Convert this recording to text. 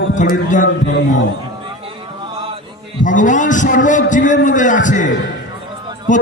খলিদং ব্রহ্ম। ভগবান সর্বজীবের মধ্যে আছে।